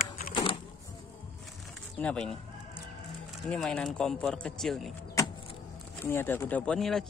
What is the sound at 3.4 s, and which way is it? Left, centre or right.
Speech, centre.